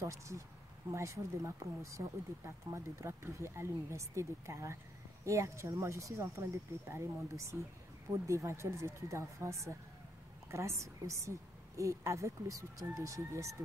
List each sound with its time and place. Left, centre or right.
0.0 s speech: right